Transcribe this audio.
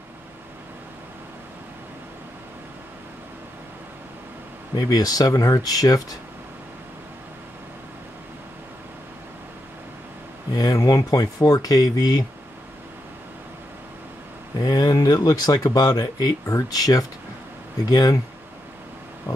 Maybe a 7 hertz shift. And 1.4 kV. And it looks like about an 8 hertz shift. Again, I'll